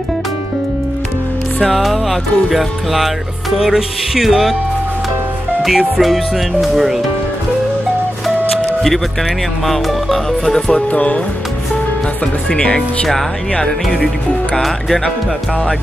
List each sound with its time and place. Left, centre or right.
1.6 s speech: centre
5.6 s speech: centre
9.7 s speech: centre
10.7 s speech: left
12.4 s speech: left; by 15.0 s centre